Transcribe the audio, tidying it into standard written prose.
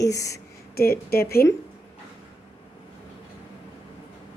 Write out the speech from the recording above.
Ist der Pin.